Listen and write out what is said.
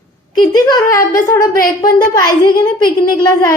किती करू अभ्यास? थोडा ब्रेक पण तर पाहिजे की नाही पिकनिकला जायला.